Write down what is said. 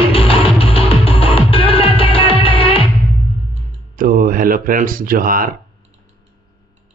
जोरदार जयकारा लगाएं। तो हेलो फ्रेंड्स, जोहार।